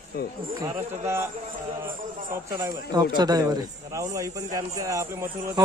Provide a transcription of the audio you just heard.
हो. महाराष्ट्राचा टॉपचा driver. टॉपचा driver आहे. राहुल भाई पण त्यांच्या आपल्या मथुरवर.